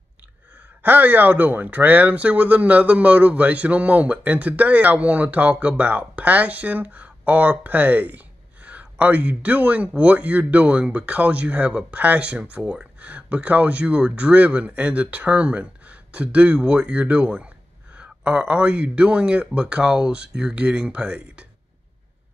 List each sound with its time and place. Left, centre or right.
0.8 s a man's voice: right